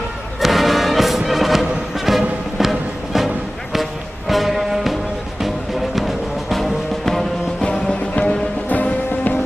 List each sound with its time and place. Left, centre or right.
0.3 s music: centre
6.0 s music: centre
7.6 s music: centre
8.7 s music: left